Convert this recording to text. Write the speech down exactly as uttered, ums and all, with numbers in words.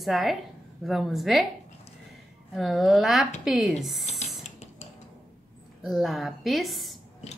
Usar? Vamos ver? Lápis. Lápis.